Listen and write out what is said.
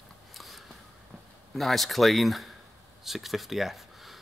Nice clean 650F.